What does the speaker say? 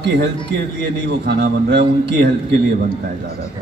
की हेल्थ के लिए नहीं वो खाना बन रहा है, उनकी हेल्थ के लिए बनता है ज़्यादातर।